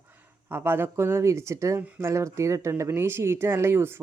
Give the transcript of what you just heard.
അപ്പോൾ അതൊക്കെ ഒന്ന് വിരിച്ചിട്ട് നല്ല വൃത്തിയിൽ ഇട്ടിട്ടുണ്ട്. പിന്നെ ഈ ഷീറ്റ് നല്ല യൂസ്ഫുൾ.